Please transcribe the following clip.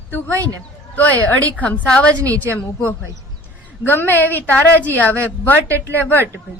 હોય ને તોય અડીખમ સાવજની જેમ ઊભો હોય. ગમે એવી તારાજી આવે, વટ એટલે વટ ભાઈ.